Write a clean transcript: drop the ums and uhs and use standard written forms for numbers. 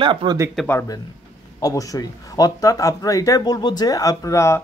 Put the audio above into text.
আপনারা দেখতে পারবেন অবশ্যই। অর্থাৎ আপনারা এটাই বলবো যে আপনারা